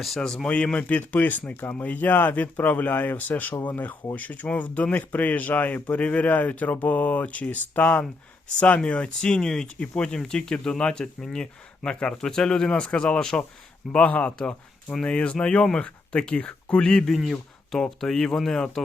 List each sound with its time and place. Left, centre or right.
0.4 s speech: left
17.0 s a man's voice: centre